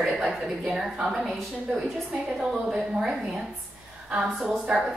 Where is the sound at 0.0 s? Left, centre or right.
Centre.